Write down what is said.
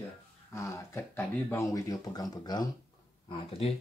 Nah, tadi Bang Video pegang-pegang. Nah, tadi.